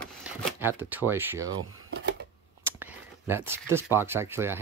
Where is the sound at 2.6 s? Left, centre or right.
Centre.